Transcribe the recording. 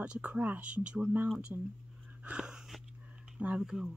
To crash into a mountain. And I would go,